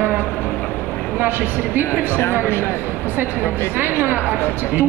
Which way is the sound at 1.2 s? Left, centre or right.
Right.